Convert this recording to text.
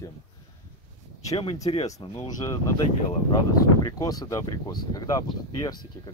Чем интересно, ну уже надоело, правда, все абрикосы да абрикосы. Когда будут персики,